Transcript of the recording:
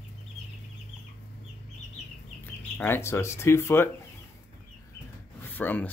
All right, so it's 2 foot from the